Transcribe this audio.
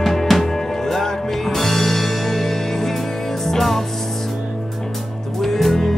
Like me, he's lost the will.